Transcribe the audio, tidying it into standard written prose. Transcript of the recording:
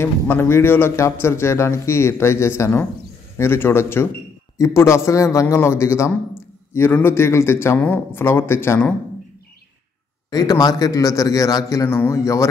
మన వీడియోలో క్యాప్చర్ చేయడానికి ట్రై చేశాను, మీరు చూడొచ్చు. ఇప్పుడు అసలైన రంగంలోకి దిగుదాం. ఈ రెండు తీగలు తెచ్చాము, ఫ్లవర్ తెచ్చాను. బయట మార్కెట్లో తిరిగే రాఖీలను ఎవరు